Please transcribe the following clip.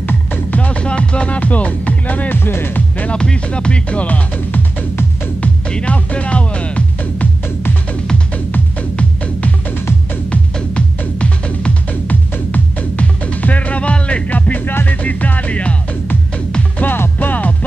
Ciao San Donato, milanese, nella pista piccola, in after hour. Serravalle, capitale d'Italia. Pa, pa, pa.